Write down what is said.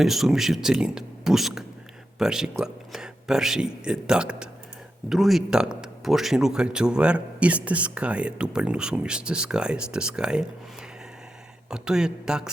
Суміші в циліндр. Пуск. Перший такт. Другий такт. Поршень рухається вверх і стискає ту пальну суміш. Стискає, стискає. Ото є так.